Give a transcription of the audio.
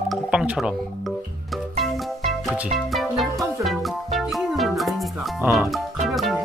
호빵처럼. 그치? 근데 호빵처럼 튀기는 건 아니니까. 어. 가볍네.